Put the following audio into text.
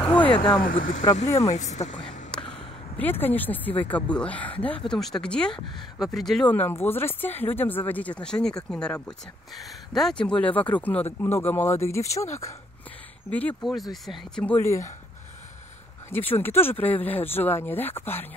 Такое, да, могут быть проблемы и все такое. Бред, конечно, сивой кобылы, да, потому что где в определенном возрасте людям заводить отношения, как не на работе, да, тем более вокруг много, много молодых девчонок, бери, пользуйся, и тем более девчонки тоже проявляют желание, да, к парню.